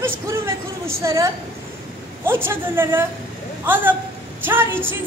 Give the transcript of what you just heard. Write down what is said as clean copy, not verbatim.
Kurum ve kuruluşları o çadırları alıp kar için.